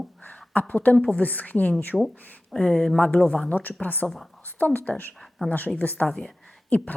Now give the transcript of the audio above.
a potem po wyschnięciu maglowano czy prasowano. Stąd też na naszej wystawie i